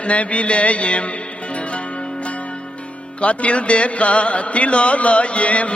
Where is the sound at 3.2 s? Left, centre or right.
Left.